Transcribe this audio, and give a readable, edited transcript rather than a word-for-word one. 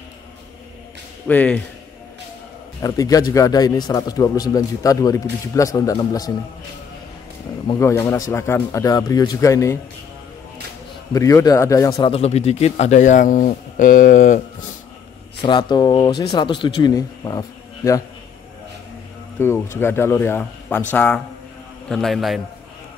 Wih, Ertiga juga ada ini 129 juta 2017 kalau tidak 16 ini. Monggo yang mana silahkan. Ada Brio juga ini. Brio ada yang 100 lebih dikit, ada yang 100, ini 107 ini, maaf ya. Tuh juga ada lur ya, Pansa dan lain-lain.